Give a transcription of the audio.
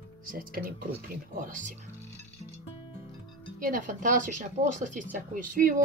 Seckanim krupnim orasima. Jedna fantastična poslastica koju svi